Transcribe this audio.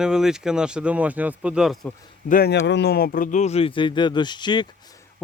Невеличке наше домашнє господарство. День агронома продовжується, йде дощик.